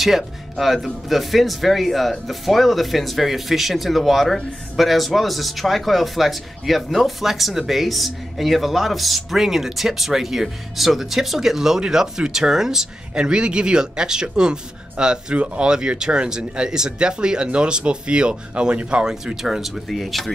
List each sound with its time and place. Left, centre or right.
0.0 s speech: centre
13.1 s speech: right
19.4 s speech: centre